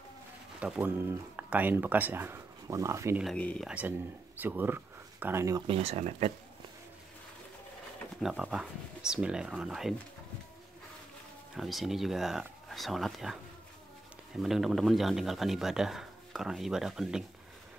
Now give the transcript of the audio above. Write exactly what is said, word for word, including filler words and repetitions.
ataupun kain bekas ya. Mohon maaf ini lagi azan zuhur karena ini waktunya saya mepet. Nggak apa-apa. Bismillahirrahmanirrahim. Habis ini juga sholat ya. Yang penting teman-teman jangan tinggalkan ibadah karena ibadah penting.